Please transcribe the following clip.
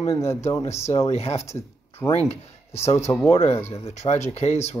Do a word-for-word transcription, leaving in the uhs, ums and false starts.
That don't necessarily have to drink the Sota water. As you have the tragic case.